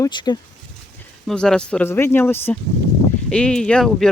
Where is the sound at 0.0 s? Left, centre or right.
Centre.